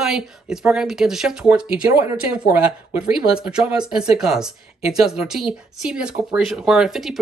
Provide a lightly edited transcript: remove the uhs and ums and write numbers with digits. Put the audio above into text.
Its program began to shift towards a general entertainment format with reruns of dramas and sitcoms. In 2013, CBS Corporation acquired 50%